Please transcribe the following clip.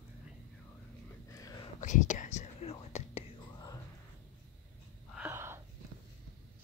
Okay, guys, I don't know what to do.